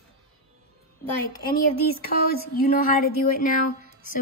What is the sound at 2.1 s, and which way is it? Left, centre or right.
Speech, left.